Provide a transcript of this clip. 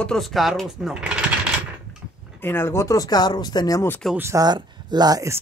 Otros carros no. En otros carros tenemos que usar la